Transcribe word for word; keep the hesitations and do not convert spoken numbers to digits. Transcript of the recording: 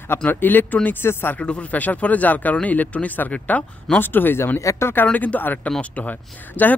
আপনার ইলেকট্রনিক্সের সার্কিটের উপর প্রেশার পড়ে, যার কারণে ইলেকট্রনিক্স সার্কিটটা নষ্ট হয়ে যায়। মানে একটার কারণে কিন্তু আরেকটা নষ্ট হয়। যাই হোক।